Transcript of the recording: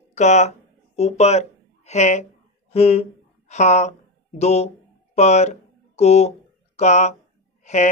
का, ऊपर, है, हूँ, हाँ, दो, पर, को, का, है।